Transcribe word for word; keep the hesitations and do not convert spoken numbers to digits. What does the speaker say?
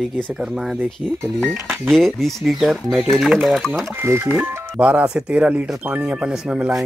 तरीके से करना है। देखिए चलिए, ये बीस लीटर मटेरियल है अपना। देखिए बारह से तेरह लीटर पानी अपन इसमें मिलाएंगे।